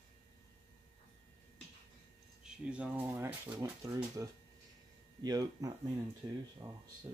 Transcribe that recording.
She's on. I actually went through the yoke, not meaning to, so I'll set